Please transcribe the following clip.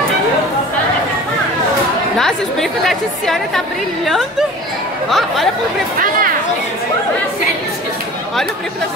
Nossa, os brincos da Ticiane tá brilhando. Ó, olha pro brinco. Olha o brinco da